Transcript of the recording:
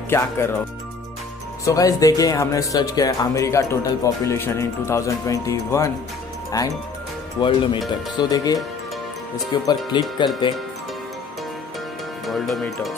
क्या कर रहा हूँ। सो गाइस देखिए, हमने सर्च किया है America total population in 2021 and Worldometer. So देखिए इसके ऊपर क्लिक करते वर्ल्डोमीटर।